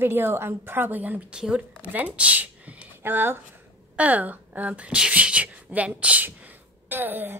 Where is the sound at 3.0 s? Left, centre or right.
Right.